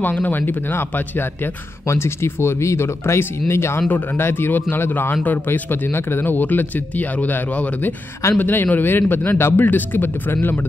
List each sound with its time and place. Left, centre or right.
0.0 s speech: left
1.9 s speech: left